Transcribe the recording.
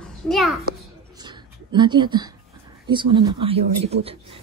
Yeah. Not yet. This one, anak, I already put.